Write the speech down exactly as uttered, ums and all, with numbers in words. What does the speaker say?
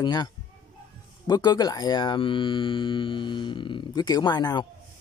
Ha. Bất cứ cái loại um, cái kiểu mai nào.